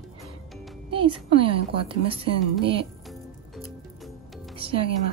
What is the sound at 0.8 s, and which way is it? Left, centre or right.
A woman's voice, right.